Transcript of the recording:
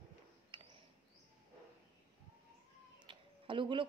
আলুগুলো।